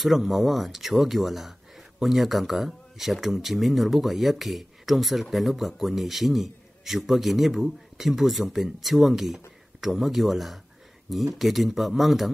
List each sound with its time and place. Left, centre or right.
0.0 s speech: centre